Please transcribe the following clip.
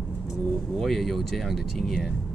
我也有这样的经验。